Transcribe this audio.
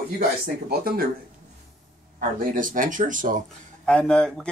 What you guys think about them? They're our latest venture, so. And we're